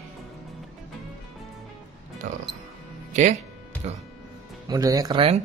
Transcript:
Tuh. Oke, tuh. Modelnya keren.